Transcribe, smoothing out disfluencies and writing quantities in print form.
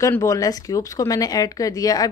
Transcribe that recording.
Chicken boneless cubes को मैंने add कर दिया। अब।